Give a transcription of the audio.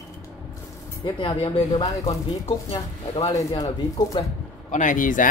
Tiếp theo thì em lên cho bác cái con ví cúc nhá. Đấy, các bác lên cho em là ví cúc đây. Con này thì giá.